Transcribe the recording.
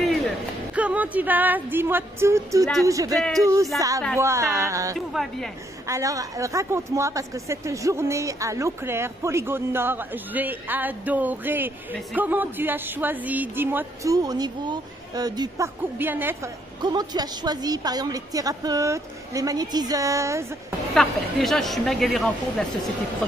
Comment tu vas? Dis-moi tout, tout, tout, je veux tout savoir. Tout va bien. Alors, raconte-moi, parce que cette journée à l'Eau Claire, Polygone Nord, j'ai adoré. Comment tu as choisi? Dis-moi tout au niveau du parcours bien-être. Comment tu as choisi, par exemple, les thérapeutes, les magnétiseuses? Parfait. Déjà, je suis Magali Rancourt de la Société.